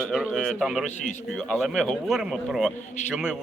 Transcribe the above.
Там російською, але ми говоримо про що ми.